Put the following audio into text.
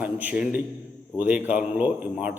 చేయండి. ఉదయకాలంలో ఈ మాట.